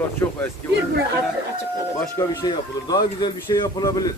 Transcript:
Çok eski. Bir bura açık kalacak. Başka bir şey yapılır. Daha güzel bir şey yapılabilir.